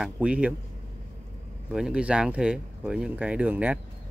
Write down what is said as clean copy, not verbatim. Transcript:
Quý hiếm với những cái dáng thế, với những cái đường nét.